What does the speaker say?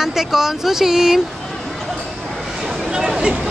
Con sushi.